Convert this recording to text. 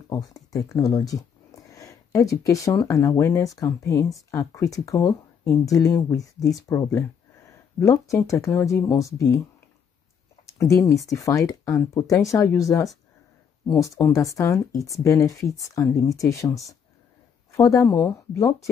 Of the technology. Education and awareness campaigns are critical in dealing with this problem. Blockchain technology must be demystified and potential users must understand its benefits and limitations. Furthermore, blockchain